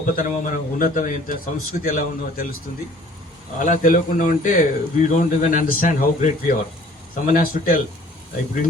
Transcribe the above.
గొప్పతనమో, మన ఉన్నతమైన సంస్కృతి ఎలా ఉందో తెలుస్తుంది. అలా తెలియకుండా ఉంటే we don't even understand how great we are. Someone has to tell. ఇప్పుడు.